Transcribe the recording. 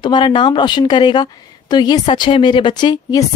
तुम्हारा नाम रोशन करेगा। तो ये सच है मेरे बच्चे, ये।